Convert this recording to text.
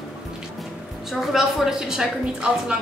Zorg er wel voor dat je de suiker niet al te lang